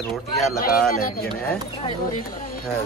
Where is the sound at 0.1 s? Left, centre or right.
Centre.